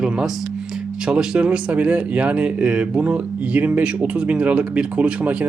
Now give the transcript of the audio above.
Çalıştırılmaz. Çalıştırılırsa bile yani bunu 25-30 bin liralık bir kuluçka makinesi.